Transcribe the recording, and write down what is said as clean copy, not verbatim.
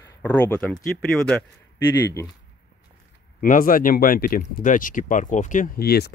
роботом. Тип привода передний. На заднем бампере датчики парковки, есть.